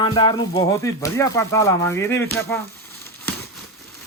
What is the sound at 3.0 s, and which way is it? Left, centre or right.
Crumpling, centre.